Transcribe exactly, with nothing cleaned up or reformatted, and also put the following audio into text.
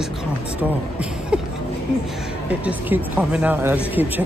Just can't stop. It just keeps coming out and I just keep checking.